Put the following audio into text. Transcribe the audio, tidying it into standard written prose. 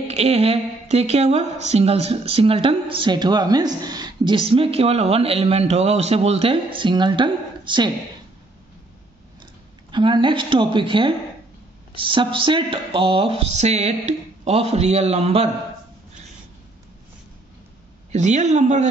ए है तो ये क्या हुआ, सिंगलटन सेट हुआ। मीन्स जिसमें केवल वन एलिमेंट होगा उसे बोलते हैं सिंगलटन सेट। हमारा नेक्स्ट टॉपिक है subset of set of real number. Real number का।